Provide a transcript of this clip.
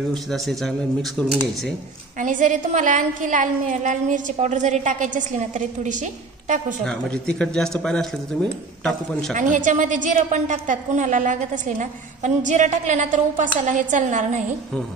व्यवस्थित असे चांगलं मिक्स करून घ्यायचे. आणि जरी तुम्हाला आणखी लाल मिरची पावडर जरी टाकायची असली ना तरी थोडीशी टाकू शकता. म्हणजे तिखट जास्त पाणी असलं तर तुम्ही टाकू पण शकता. आणि ह्याच्यामध्ये जिरं पण टाकतात कुणाला लागत असले ना, पण जिरं टाकलं ना तर उपासाला हे चालणार नाही.